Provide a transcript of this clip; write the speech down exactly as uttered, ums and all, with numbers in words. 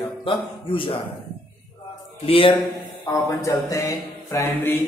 आपका यूज आ रहा है। क्लियर? अब अपन चलते हैं प्राइमरी।